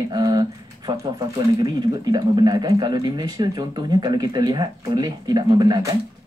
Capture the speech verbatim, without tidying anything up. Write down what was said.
Uh, fatwa-fatwa negeri juga tidak membenarkan. Kalau di Malaysia contohnya, kalau kita lihat Perlis tidak membenarkan.